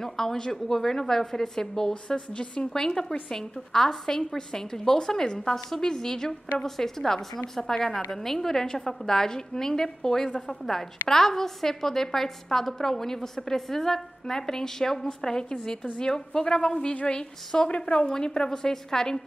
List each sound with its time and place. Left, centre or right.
0.0 s a woman's voice: centre
2.1 s a woman's voice: left
2.7 s a woman's voice: centre
7.9 s a woman's voice: centre
16.0 s a woman's voice: left